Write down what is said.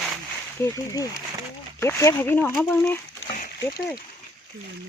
พี่พี่พี่ เก็บเก็บให้พี่น้องเขาเบิ่งเนี่ย เก็บเลย